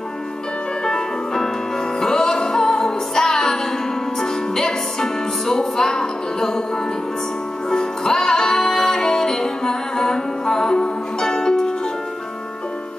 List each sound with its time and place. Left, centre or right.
0.8 s music: centre
7.7 s music: centre